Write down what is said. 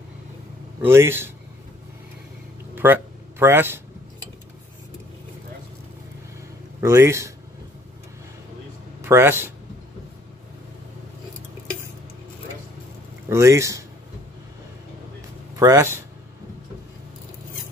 Release. Press. Release. Press. Release. Press.